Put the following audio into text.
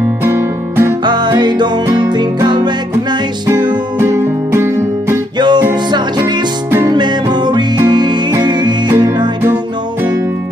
I don't think I'll recognize you. You're such a distant memory, and I don't know.